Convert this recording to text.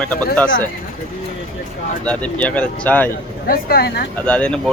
બધા છે. દાદી પિયા કરે ચાય. 10 का है ना? આ દાદીને.